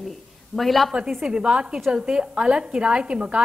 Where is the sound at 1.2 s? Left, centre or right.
Centre.